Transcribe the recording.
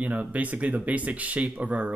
basically the basic shape of our